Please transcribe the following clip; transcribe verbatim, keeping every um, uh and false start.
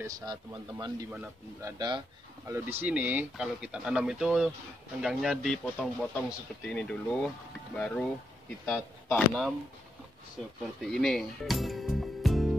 Desa teman-teman dimanapun berada. Kalau di sini, kalau kita tanam itu tenggangnya dipotong-potong seperti ini dulu, baru kita tanam seperti ini.